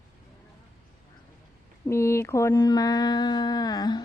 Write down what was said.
มีคนมา